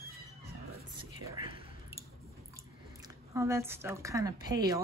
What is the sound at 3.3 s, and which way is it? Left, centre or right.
A woman's voice, centre.